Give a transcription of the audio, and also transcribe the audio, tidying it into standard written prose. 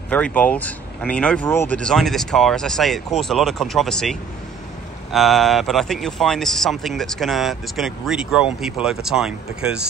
Very bold. I mean, overall, the design of this car, as I say, it caused a lot of controversy. But I think you'll find this is something that's gonna really grow on people over time, because